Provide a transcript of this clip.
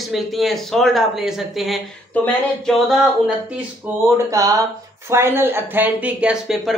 मिलती हैं, सॉल्ड आप ले सकते हैं। तो मैंने 1429 कोड का final authentic guess paper.